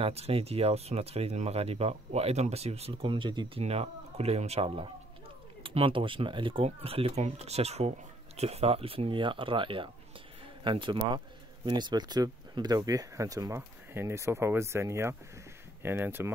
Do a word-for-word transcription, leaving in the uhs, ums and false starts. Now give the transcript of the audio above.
التقليدية والصناعة التقليدية للمغاربة، وأيضا باش يوصلكم الجديد ديالنا كل يوم ان شاء الله. ما نطولش عليكم، نخليكم تكتشفوا التحفة الفنية الرائعة. هانتوما بالنسبة للتوب نبداو به، هانتوما يعني صوفه وزانيه، يعني هانتوما.